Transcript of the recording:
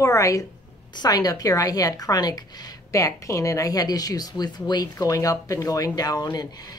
Before I signed up here, I had chronic back pain and I had issues with weight going up and going down, and